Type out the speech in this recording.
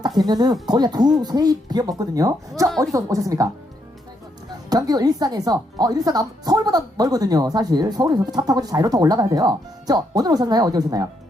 딱 되면은 거의 두세 입 비워 먹거든요. 저 어디서 오셨습니까? 경기도 일산에서. 일산 서울보다 멀거든요. 사실 서울에서도 차 타고 자유로 타고 올라가야 돼요. 저 오늘 오셨나요? 어디 오셨나요?